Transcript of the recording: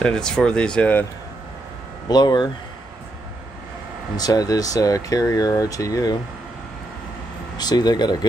That it's for this blower inside this Carrier RTU. See, they got a good